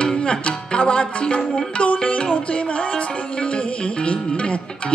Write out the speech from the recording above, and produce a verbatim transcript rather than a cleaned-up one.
河内音頭に乗せまして。